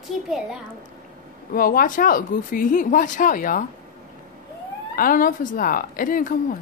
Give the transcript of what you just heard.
Keep it loud. Well, watch out, Goofy. Watch out, you all. I don't know if it's loud. It didn't come on.